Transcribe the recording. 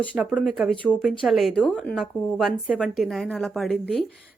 వచ్చినప్పుడు మీకు అవి చూపించలేదు. నాకు 179 అలా పడింది.